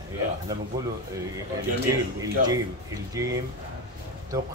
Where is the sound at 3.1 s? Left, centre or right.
Centre.